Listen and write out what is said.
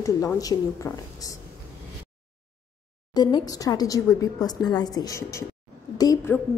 To launch your new products. The next strategy would be personalization. They broke